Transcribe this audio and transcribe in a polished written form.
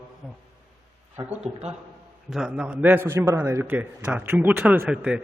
할 것도 없다. 자, 내 소신발 하나 해줄게. 자, 중고차를 살 때.